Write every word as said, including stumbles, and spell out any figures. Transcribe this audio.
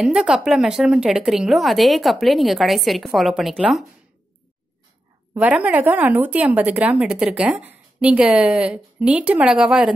எந்த கப்பில் மெஷர்மெண்ட் எடுக்கிறீங்களோ அதே கப்லேயே நீங்கள் கடைசி வரைக்கும் ஃபாலோ பண்ணிக்கலாம். வரமிளகா நான் நூற்றி ஐம்பது கிராம் எடுத்திருக்கேன். நீங்கள் நீட்டு மிளகாவாக.